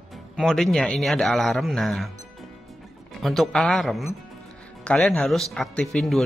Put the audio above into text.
Modenya ini ada alarm. Nah, untuk alarm kalian harus aktifin dua.